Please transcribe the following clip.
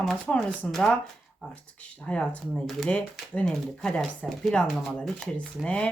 Ama sonrasında artık işte hayatımla ilgili önemli kadersel planlamalar içerisine.